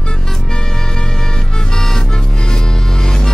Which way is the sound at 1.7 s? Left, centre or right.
Centre.